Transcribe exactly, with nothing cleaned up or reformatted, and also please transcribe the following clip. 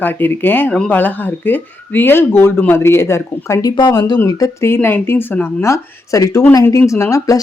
காட்டியிருக்கேன். ரொம்ப அழகாக இருக்குது. ரியல் கோல்டு மாதிரியே தான் இருக்கும். கண்டிப்பாக வந்து உங்கள்கிட்ட த்ரீ நைன்ட்டின்னு சொன்னாங்கன்னா, சரி, டூ நைன்ட்டின்னு சொன்னாங்கன்னா ப்ளஸ்.